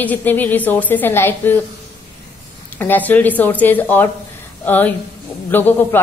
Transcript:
जितने भी रिसोर्सेज हैं, like natural resources और लोगों को।